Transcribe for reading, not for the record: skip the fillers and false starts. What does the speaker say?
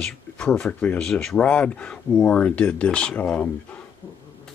Perfectly as this. Rod Warren did this.